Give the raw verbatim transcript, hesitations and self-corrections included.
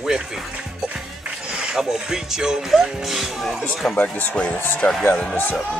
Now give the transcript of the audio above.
Whippy. I'm gonna beat your Man, just come back this way and start gathering this up.